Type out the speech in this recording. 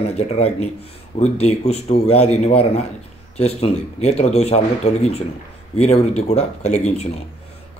జఠరాగ్ని వృద్ధి, కుష్టు వ్యాధి నివారణ చేస్తుంది. నేత్ర దోషాలను తొలగించును. వీరవృద్ధి కూడా కలిగించును.